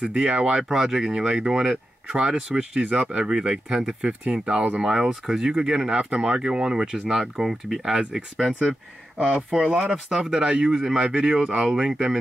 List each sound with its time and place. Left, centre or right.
0.0 s speech: centre
0.7 s speech: centre
7.9 s speech: right
9.2 s speech: right
10.4 s speech: right
10.7 s speech: centre
11.0 s speech: centre